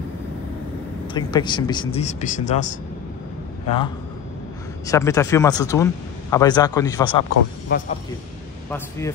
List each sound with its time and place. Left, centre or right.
1.1 s speech: centre
8.6 s speech: centre